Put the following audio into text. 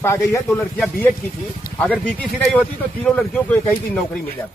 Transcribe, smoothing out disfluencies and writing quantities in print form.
आ गई है। दो लड़कियां बीएड की थी, अगर बीटीसी नहीं होती तो तीनों लड़कियों को एक ही दिन नौकरी मिल जाती।